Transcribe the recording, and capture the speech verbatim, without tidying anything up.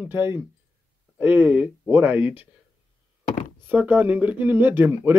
Time. Ee, alright. Saka nhingirikini, madam.